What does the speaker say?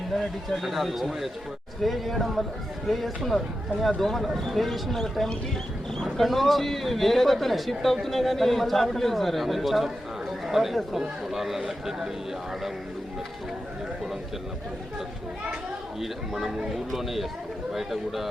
Spray చేయడం వల్ల spray చేస్తున్నారు, కానీ ఆ దోమలు స్ప్రే చేసిన టైంకి అక్కడ నుంచి వేరే దగ్గర షిఫ్ట్ అవుతున్నాయి కానీ చావట్లేదు సార్. అందుకోసం ఇప్పుడు పొలాలకి వెళ్ళి ఆడ ఉండి ఉండొచ్చు, మీరు పొలంకి వెళ్ళినప్పుడు ఉండొచ్చు. మనము ఊర్లోనే చేస్తాము, బయట కూడా.